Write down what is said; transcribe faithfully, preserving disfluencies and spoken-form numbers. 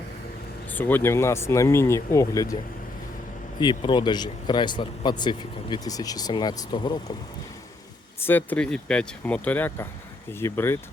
Сьогодні в нас на міні-огляді і продажі Chrysler Pacifica дві тисячі сімнадцятого року. Це три і п'ять моторяка, гібрид.